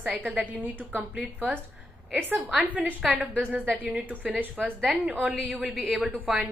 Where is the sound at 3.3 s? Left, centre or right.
Right.